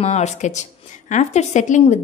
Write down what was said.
Or sketch. After settling with